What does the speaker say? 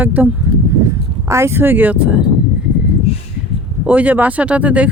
একদম আইস হয়ে গেছে। ওই যে বাসাটাতে।